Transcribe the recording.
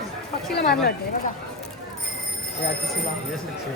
पक्षीला मारलं वाटतंय बघा.